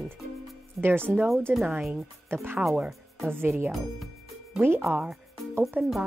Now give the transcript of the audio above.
There's no denying the power of video. We are Openbox